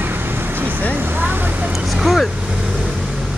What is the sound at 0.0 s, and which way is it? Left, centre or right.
Vehicle, right.